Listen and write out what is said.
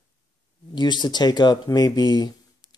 Used to take up maybe